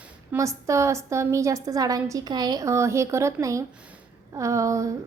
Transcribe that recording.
मस्त असतं. मी जास्त झाडांची काय हे करत नाही.